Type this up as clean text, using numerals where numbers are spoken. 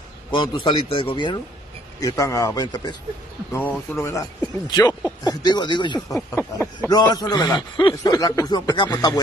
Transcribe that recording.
Cuando tú saliste del gobierno y están a 20 pesos. No, eso no es verdad. Yo. Digo yo. No, eso no es verdad. Eso, la corrupción para campo está buena.